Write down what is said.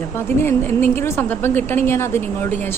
അപ്പോൾ അതിന് എന്തെങ്കിലും ഒരു സന്ദർഭം കിട്ടണമെങ്കിൽ ഞാൻ അത് നിങ്ങളോട് ഞാൻ